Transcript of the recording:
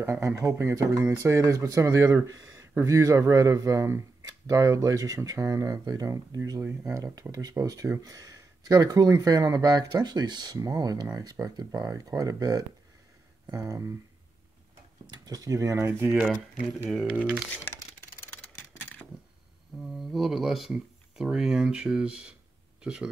I'm hoping it's everything they say it is, but some of the other reviews I've read of diode lasers from China, they don't usually add up to what they're supposed to. It's got a cooling fan on the back. It's actually smaller than I expected by quite a bit. Just to give you an idea, it is a little bit less than 3 inches, just for the